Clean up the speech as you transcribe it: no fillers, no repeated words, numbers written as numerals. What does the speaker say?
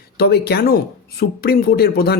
তবে কেন সুপ্রিম কোর্টের প্রধান